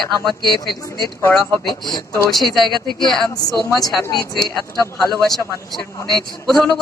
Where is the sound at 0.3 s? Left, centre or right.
Centre.